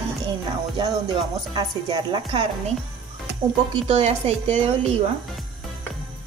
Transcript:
En la olla donde vamos a sellar la carne, un poquito de aceite de oliva.